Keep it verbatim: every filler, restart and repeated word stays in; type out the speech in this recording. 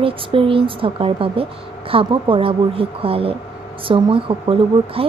Experience থকাৰ বাবে খাব পৰাবোৰহে খুৱালে। চ' মই সকলোবোৰ খাই।